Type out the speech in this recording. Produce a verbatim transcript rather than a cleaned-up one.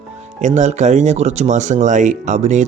എന്നാൽ കഴിഞ്ഞ കുറച്ച് മാസങ്ങളായി അഭിനയ.